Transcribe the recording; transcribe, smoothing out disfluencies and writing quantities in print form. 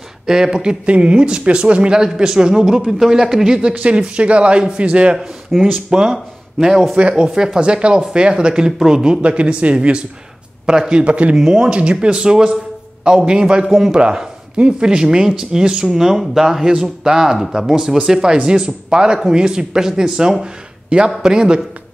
Porque tem muitas pessoas, milhares de pessoas no grupo, então ele acredita que se ele chegar lá e fizer um spam, né, fazer aquela oferta daquele produto, daquele serviço para aquele monte de pessoas, alguém vai comprar. Infelizmente, isso não dá resultado, tá bom? Se você faz isso, para com isso e preste atenção e aprenda.